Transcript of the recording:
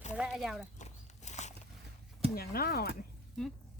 เดี๋ยวได้อายาวเลย อย่างนอกนี่